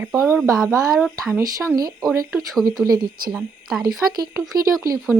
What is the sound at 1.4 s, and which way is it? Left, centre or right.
Speech, right.